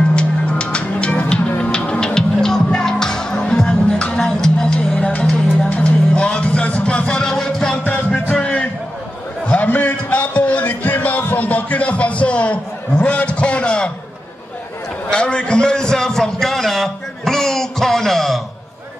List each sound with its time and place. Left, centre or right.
0.1 s music: centre
7.8 s music: left
15.0 s a sound: centre